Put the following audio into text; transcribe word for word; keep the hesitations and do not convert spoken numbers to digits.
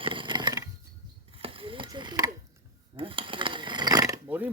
Bunu çektin mi? He? Boruyu.